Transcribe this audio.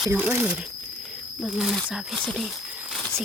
พี่น้องเอ้ย นี่เบิ่งนั่นนะ สาวเพชรดีสิ